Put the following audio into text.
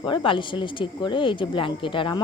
পরে বালিশ টালিশ ঠিক করে এই যে ব্ল্যাঙ্কেট আর আমার।